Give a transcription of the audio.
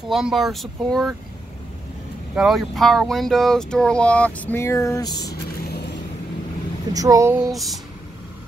Lumbar support. Got all your power windows, door locks, mirrors, controls.